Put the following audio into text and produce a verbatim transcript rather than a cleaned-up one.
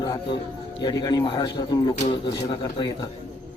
राहतं. या ठिकाणी महाराष्ट्रातून लोक दर्शनाकरता येतात.